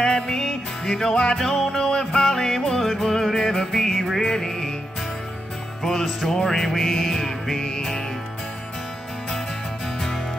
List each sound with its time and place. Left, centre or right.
0.0 s music: centre
6.3 s music: centre